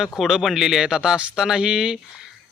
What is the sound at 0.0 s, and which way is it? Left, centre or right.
Speech, centre.